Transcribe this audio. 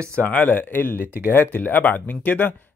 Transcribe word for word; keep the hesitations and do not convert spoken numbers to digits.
لسه على الاتجاهات اللي أبعد من كده.